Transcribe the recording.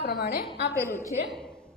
પ્રમાણે આપેલું છે.